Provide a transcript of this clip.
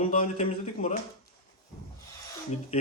Bunu daha önce temizledik mi Murat?